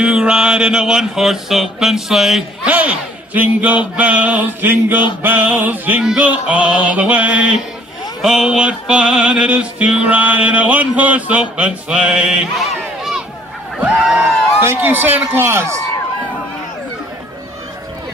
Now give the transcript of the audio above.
Ride in a one-horse open sleigh. Hey! Jingle bells, jingle bells, jingle all the way. Oh, what fun it is to ride in a one-horse open sleigh. Thank you, Santa Claus.